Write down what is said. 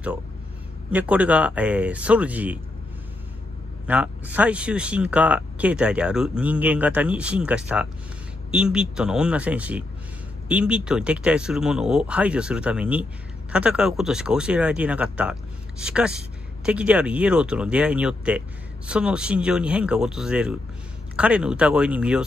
ト。で、これが、ソルジーな最終進化形態である人間型に進化したインビットの女戦士。インビットに敵対する者を排除するために戦うことしか教えられていなかった。しかし、敵であるイエローとの出会いによって、その心情に変化が訪れる。彼の歌声に魅了。